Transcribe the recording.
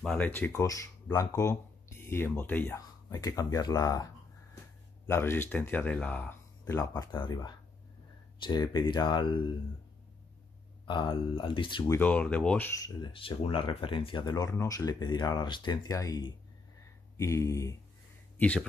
Vale, chicos, blanco y en botella. Hay que cambiar la resistencia de la parte de arriba. Se pedirá al distribuidor de Bosch, según la referencia del horno, se le pedirá la resistencia y se